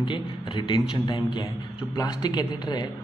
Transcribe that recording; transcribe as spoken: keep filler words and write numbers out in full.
इनके retention time क्या है। जो प्लास्टिक कैथेटर है।